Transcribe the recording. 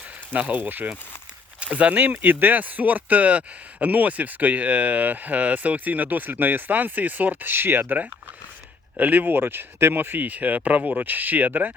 Наголошую. За ним іде сорт Носівської селекційно-дослідної станції, сорт Щедре. Ліворуч Тимофій, праворуч Щедре.